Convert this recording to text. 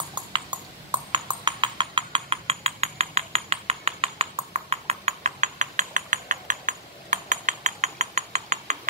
(no speech)